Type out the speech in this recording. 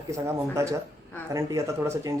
नक्की सांगा ममताच्या, कारण ती आता थोडासा चेंज.